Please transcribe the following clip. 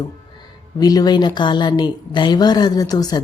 విలువైన కాలాన్ని దైవారాధనతో.